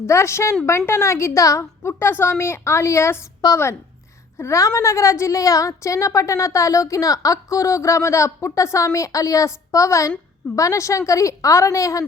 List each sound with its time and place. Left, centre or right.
0.0 s a woman's voice: left
1.9 s a woman's voice: left
4.4 s a woman's voice: left